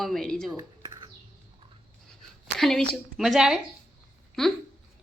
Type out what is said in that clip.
મેળી જુઓ. અને બીજું મજા આવે? હમ.